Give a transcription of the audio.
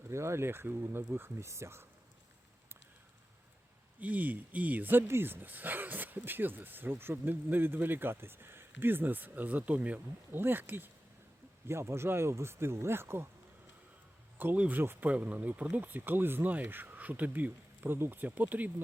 Реаліях і у нових місцях. І за бізнес, щоб не відволікатись. Бізнес з Атомі легкий. Я вважаю, вести легко, коли вже впевнений у продукції, коли знаєш, що тобі продукція потрібна.